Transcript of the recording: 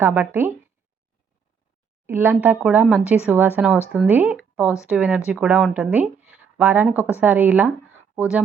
కాబట్టి ఇల్లంతా కూడా మంచి సువాసన వస్తుంది, పాజిటివ్ ఎనర్జీ కూడా ఉంటుంది. వారానికి ఒకసారి ఇలా పూజ.